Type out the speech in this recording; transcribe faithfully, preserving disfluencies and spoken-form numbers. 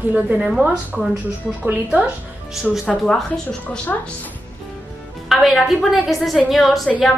Aquí lo tenemos con sus musculitos, sus tatuajes, sus cosas. A ver, aquí pone que este señor se llama